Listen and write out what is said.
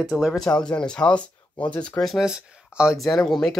Get delivered to Alexander's house. Once it's Christmas, Alexander will make